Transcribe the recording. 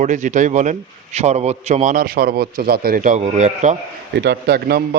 Body যেটাই বলেন, সর্বোচ্চ মানার সর্বোচ্চ জাতের এটাও গরু একটা। এটার ট্যাগ নাম্বার।